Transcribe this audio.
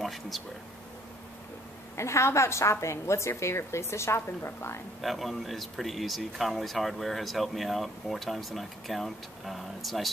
Washington Square. And how about shopping? What's your favorite place to shop in Brookline? That one is pretty easy. Connolly's Hardware has helped me out more times than I could count. It's nice.